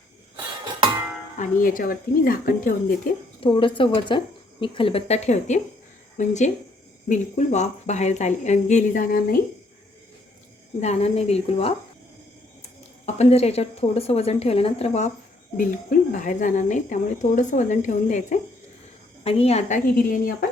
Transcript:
आणि याच्यावरती मी झाकण ठेवून देते. थोडंसं वजन मी खलबत्ता ठेवते, म्हणजे बिलकुल वाफ बाहेर गेली जाणार नाही बिलकुल वाफ. आपण जर याच्यावर थोडंसं वजन ठेवलं ना तर वाफ बिलकुल बाहेर जाणार नाही, त्यामुळे थोडंसं वजन ठेवून द्यायचं आहे. आणि आता ही बिर्याणी आपण